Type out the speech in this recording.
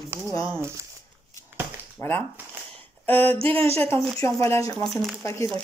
Goût, hein. Voilà. Des lingettes en veux-tu, en voilà. J'ai commencé un nouveau paquet, donc.